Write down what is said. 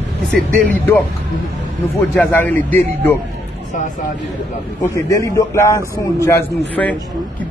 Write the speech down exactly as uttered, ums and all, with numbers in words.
Ki se Daily Doc. Nouvo djaz a rele Daily Doc. Sa, sa Daily Doc la. Ok, Daily Doc la, son djaz nou fè ki.